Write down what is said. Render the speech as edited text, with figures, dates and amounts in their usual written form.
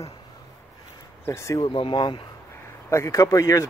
Let's see what my mom, like a couple of years